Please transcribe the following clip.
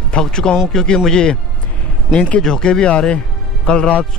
थक चुका हूँ क्योंकि मुझे नींद के झोंके भी आ रहे हैं। कल रात।